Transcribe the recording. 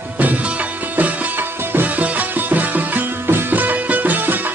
(no speech)